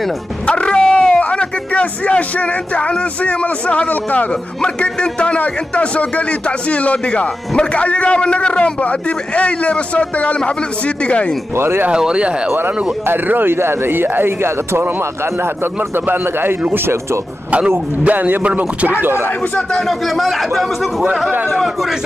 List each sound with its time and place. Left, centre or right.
0.5 s speech: left
4.6 s a man's voice: centre
11.5 s speech: right
11.9 s speech: centre
13.0 s a man's voice: right
17.6 s speech: right
19.9 s speech: centre